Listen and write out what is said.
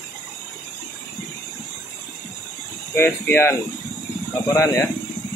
Oke, sekian laporan ya.